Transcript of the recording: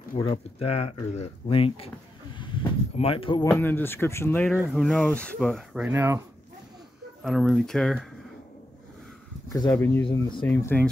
what up with that, or the link. I might put one in the description later, who knows, but right now I don't really care because I've been using the same things.